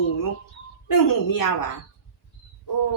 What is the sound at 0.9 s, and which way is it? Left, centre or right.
Speech, left.